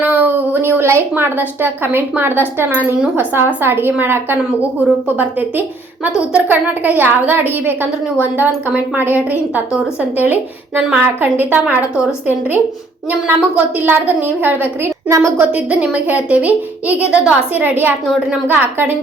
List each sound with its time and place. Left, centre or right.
0.0 s a woman's voice: right
10.8 s a woman's voice: centre
11.0 s a woman's voice: right
13.7 s a woman's voice: right